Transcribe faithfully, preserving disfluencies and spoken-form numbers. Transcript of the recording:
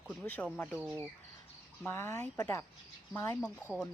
คุณผู้ชมมาดู ไม้ประดับไม้มงคล